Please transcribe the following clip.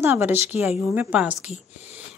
वर्ष की आयु में पास की।